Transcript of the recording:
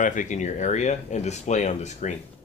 Traffic in your area and display on the screen.